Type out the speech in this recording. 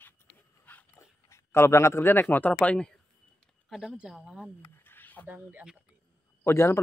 Kalau berangkat kerja naik motor apa ini? Kadang jalan, kadang dianterin. Oh, jalan.